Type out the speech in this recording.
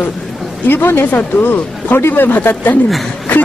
일본에서도 버림을 받았다는 그.